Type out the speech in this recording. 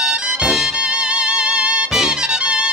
(no speech)